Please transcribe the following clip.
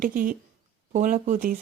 ఇంటికి పూలకు.